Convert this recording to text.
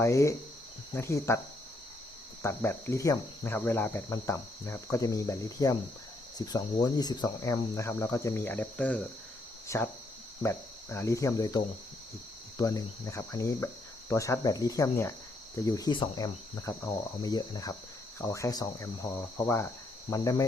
ว้หน้าที่ตัดแบตลิเธียมนะครับ เวลาแบตมันต่ำนะครับ ก็จะมีแบตลิเธียม 12 โวลต์ 22 แอมป์นะครับ แล้วก็จะมีอะแดปเตอร์ ชาร์จแบตลิเธียมโดยตรงอีกตัวหนึ่งนะครับ อันนี้ตัวชาร์จแบตลิเธียมเนี่ยจะอยู่ที่ 2 แอมป์นะครับ เอาไม่เยอะนะครับ เอาแค่ 2 แอมป์พอ เพราะว่ามันได้ไม่